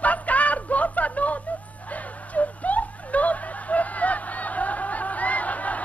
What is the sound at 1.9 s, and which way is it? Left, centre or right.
Snicker, left.